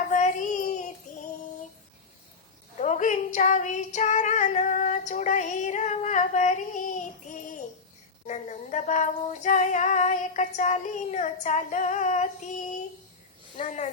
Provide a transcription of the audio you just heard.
भरीती. दोघींच्या विचारानं चुड हिरवा भरीती. ननंद भाऊ जाया एक चालीन चालती. ननंद.